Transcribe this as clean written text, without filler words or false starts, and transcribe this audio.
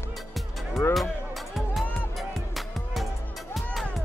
Real?